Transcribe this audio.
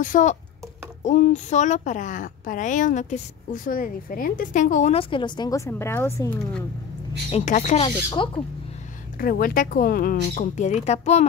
Uso un solo para ellos, no que uso de diferentes. Tengo unos que los tengo sembrados en cáscara de coco, revuelta con piedrita poma.